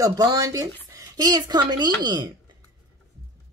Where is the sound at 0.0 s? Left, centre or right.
Centre.